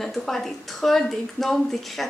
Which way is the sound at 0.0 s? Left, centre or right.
Centre.